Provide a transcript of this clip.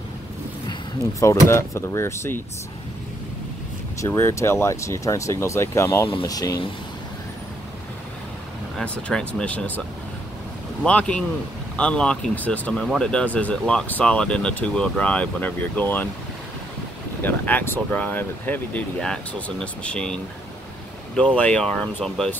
You can fold it up for the rear seats. But your rear tail lights and your turn signals, they come on the machine. That's the transmission. It's a locking, unlocking system, and what it does is it locks solid in the two-wheel drive whenever you're going. You got an axle drive, heavy-duty axles in this machine. Dual A-arms on both